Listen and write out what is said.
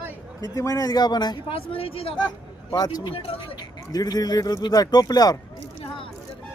किती महिन्याची गाभण आहे? 5 महिन्याची दादा. 5, 1.5-1.5 लिटर दूध आहे टोपल्यावर. हा.